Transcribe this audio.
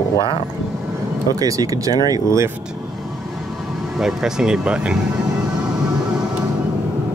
Wow. Okay, so you could generate lift by pressing a button.